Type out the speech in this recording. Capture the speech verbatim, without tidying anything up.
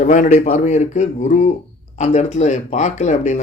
செவ்வாயினுடைய பார்வையும் இருக்குது. குரு அந்த இடத்துல பார்க்கல அப்படின்னா.